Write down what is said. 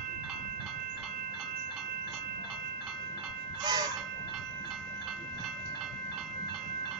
(no speech)